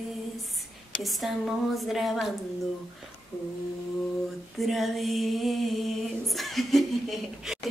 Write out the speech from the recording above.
Que estamos grabando otra vez.